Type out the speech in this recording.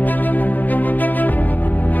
(no speech)